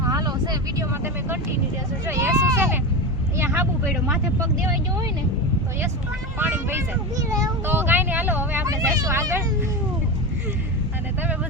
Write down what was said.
હાલો છે, વિડીયોમાં તમે કન્ટિન્યુ રહેજો. જો યેસુ છે ને અહીંયા હાબુ પડ્યો, માથે પગ દેવાઈ ગયો હોય ને તો યેસુ પાણી વહી જાય. તો કાંઈ નહીં, હાલો હવે આપણે જઈશું આગળ અને તમે.